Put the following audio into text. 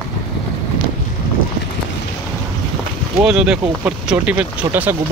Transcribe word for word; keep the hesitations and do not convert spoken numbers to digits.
वो जो देखो ऊपर चोटी पे छोटा सा गुब्बारा।